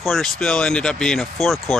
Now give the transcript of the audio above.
Quarter spill ended up being a 4/4.